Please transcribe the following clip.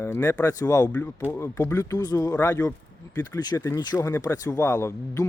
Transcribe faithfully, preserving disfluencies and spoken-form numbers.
Не працював. Блю- По, по блютузу радіо підключити нічого не працювало. Думав,